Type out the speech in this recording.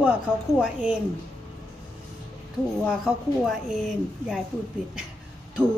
เขาคั่วเอง ถั่วเขาคั่วเองยายพูดผิด ถั่